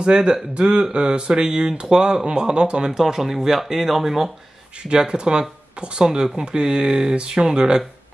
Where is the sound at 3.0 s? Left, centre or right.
Centre.